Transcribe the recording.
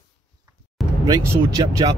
Right, so jip jap.